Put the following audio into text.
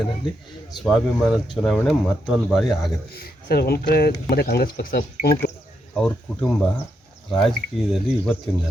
ಸ್ವಾಭಿಮಾನದ ಚುನಾವಣೆ ಮತ್ತೊಂದು ಬಾರಿ ಆಗುತ್ತೆ. ಸರ್, ಒಂದು ಕಡೆ ಮತ್ತೆ ಕಾಂಗ್ರೆಸ್ ಪಕ್ಷ ಪ್ರಮುಖ ಅವ್ರ ಕುಟುಂಬ ರಾಜಕೀಯದಲ್ಲಿ ಇವತ್ತಿಂದ.